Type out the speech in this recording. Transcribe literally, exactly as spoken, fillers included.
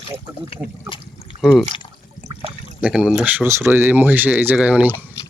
হুম, দেখেন বন্ধুরা, ছোটো ছোটো এই মহিষে এই জায়গায় মানে।